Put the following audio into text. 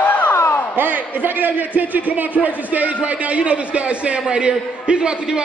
All right, if I can have your attention, come on towards the stage right now. You know this guy, Sam, right here. He's about to give out.